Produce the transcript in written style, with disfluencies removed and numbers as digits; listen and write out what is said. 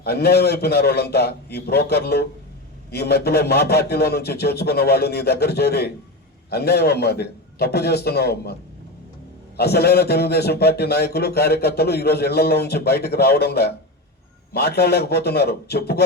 అన్యాయం అయిపోయినారు వాళ్ళంతా. ఈ బ్రోకర్లు, ఈ మధ్యలో మా పార్టీలో నుంచి చేర్చుకున్న వాళ్ళు నీ దగ్గర చేరి అన్యాయం అమ్మా, అది తప్పు చేస్తున్నావు అమ్మా. అసలైన తెలుగుదేశం పార్టీ నాయకులు, కార్యకర్తలు ఈరోజు ఇళ్లలో నుంచి బయటకు రావడంలా మాట్లాడలేకపోతున్నారు, చెప్పుకో.